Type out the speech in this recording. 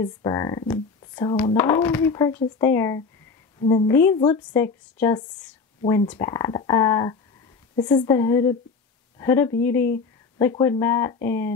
Gisburn. So no repurchase there. And then these lipsticks just went bad. This is the Huda Beauty Liquid Matte in